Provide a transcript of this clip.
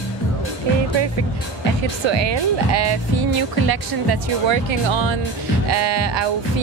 Okay, perfect. آخر سؤال، في new collection that you're working on أو في.